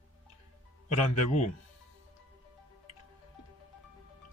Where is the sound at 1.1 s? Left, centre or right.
Centre.